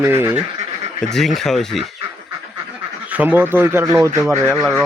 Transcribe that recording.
আমি জিঙ্ক খাওয়াইছি, সম্ভবত ওই কারণে হইতে পারে। আল্লাহর।